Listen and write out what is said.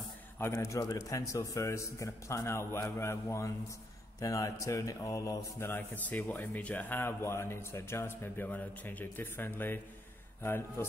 I'm gonna draw with a pencil first, I'm gonna plan out whatever I want, then I turn it all off, then I can see what image I have, what I need to adjust, maybe I want to change it differently. We'll